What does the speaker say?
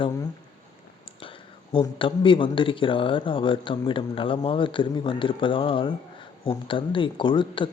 உம் தம்பி வந்திருக்கிறார். அவர் தம்மிடம் நலமாக திரும்பி வந்திருப்பதால் உம் தந்தை கொழுத்த